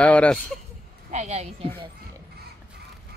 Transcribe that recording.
Palabras. La Gaby siempre así es.